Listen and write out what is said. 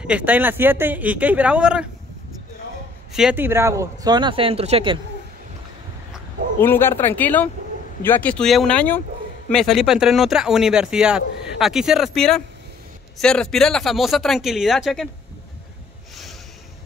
Está en las 7 y qué, Bravo, ¿verdad? 7 y Bravo, zona centro, chequen. Un lugar tranquilo. Yo aquí estudié un año, me salí para entrar en otra universidad. Aquí se respira la famosa tranquilidad, chequen.